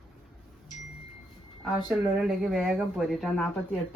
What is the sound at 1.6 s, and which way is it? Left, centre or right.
Speech, centre.